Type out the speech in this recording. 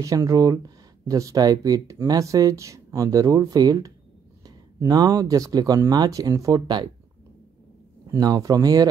Rule. Just type it message on the rule field. Now just click on match Infotype. Now from here